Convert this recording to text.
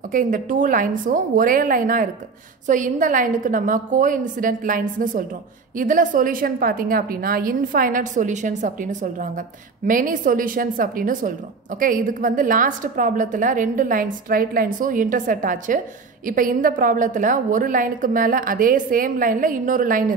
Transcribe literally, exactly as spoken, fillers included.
Okay, இந்த two லைன்ஸும் ஒரே லைனாக இருக்குது. ஸோ இந்த லைனுக்கு நம்ம கோ இன்சிடென்ட் லைன்ஸ்னு சொல்கிறோம். இதில் சொல்யூஷன் பார்த்தீங்க அப்படின்னா இன்ஃபைனட் சொல்யூஷன்ஸ் அப்படின்னு சொல்கிறாங்க, மெனி சொல்யூஷன்ஸ் அப்படின்னு சொல்கிறோம். ஓகே, இதுக்கு வந்து லாஸ்ட் ப்ராப்ளத்தில் ரெண்டு லைன்ஸ் ஸ்ட்ரைட் லைன்ஸும் இன்டர்செக்ட் ஆச்சு. இப்போ இந்த ப்ராப்ளத்தில் ஒரு லைனுக்கு மேலே அதே சேம் லைனில் இன்னொரு லைன்.